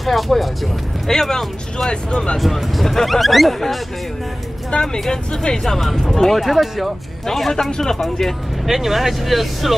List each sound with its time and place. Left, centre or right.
0.0 s speech: centre
1.9 s speech: left
2.3 s speech: centre
4.6 s speech: centre
6.4 s speech: centre
8.6 s speech: centre